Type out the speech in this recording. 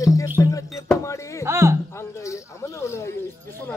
தீர்த்தங்களை தீர்த்தமாடி அங்க அமர்ந்து விஸ்வநாதர்.